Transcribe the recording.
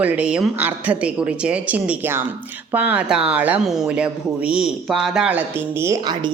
ളുടെയും അർത്ഥത്തെക്കുറിച്ച് ചിന്തിക്കാം. പാതാളമൂലഭുവി, പാതാളത്തിന്റെ അടി.